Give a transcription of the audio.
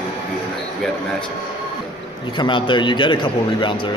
Do tonight. We had to match it. You come out there, you get a couple rebounds early.